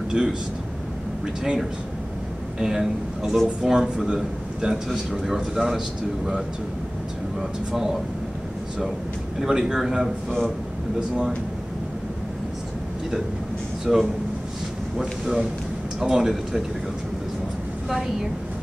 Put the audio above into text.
Produced retainers and a little form for the dentist or the orthodontist to follow. So, anybody here have Invisalign? You did. So, how long did it take you to go through Invisalign? About a year.